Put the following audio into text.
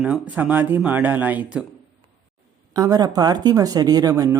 ಸಮಾಧಿ ಮಾಡಲಾಯಿತು. ಅವರ ಪಾರ್ಥಿವ ಶರೀರವನ್ನು.